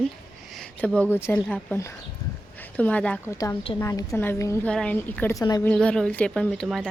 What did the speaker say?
तर बघू, चला आपण तुम्हाला दाखवतो आमच्या नानीचं नवीन घर आणि इकडचं नवीन घर होईल ते पण मी तुम्हाला.